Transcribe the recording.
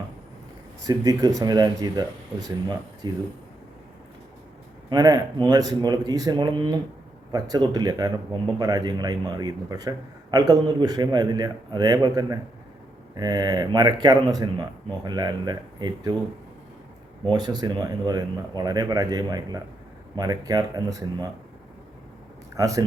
സിദ്ദിഖ് സംവിധാനം ചെയ്ത ഒരു സിനിമ ചെയ്തു. അങ്ങനെ മൂന്നാല് സിനിമകളൊക്കെ. ഈ സിനിമകളൊന്നും പച്ച തൊട്ടില്ല, കാരണം വമ്പൻ പരാജയങ്ങളായി മാറിയിരുന്നു. പക്ഷേ ആൾക്കതൊന്നും ഒരു വിഷയമായിരുന്നില്ല. അതേപോലെ തന്നെ മരക്കാർ എന്ന സിനിമ, മോഹൻലാലിന്റെ ഏറ്റവും മോശം സിനിമ എന്ന് പറയുന്ന വളരെ പരാജയമായിട്ടുള്ള മരക്കാർ എന്ന സിനിമ, ആ സിനിമ.